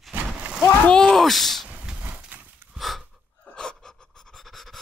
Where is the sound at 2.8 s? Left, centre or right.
Centre.